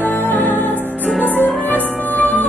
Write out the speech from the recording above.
Sumas y restas.